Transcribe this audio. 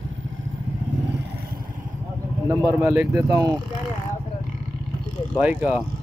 Number मैं लिख देता हूँ भाई का।